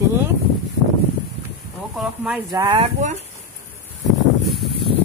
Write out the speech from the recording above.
Eu coloco mais água.